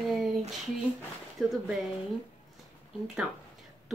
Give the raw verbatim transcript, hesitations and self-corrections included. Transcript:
Gente, tudo bem? Então,